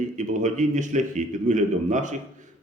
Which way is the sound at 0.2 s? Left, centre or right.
Right.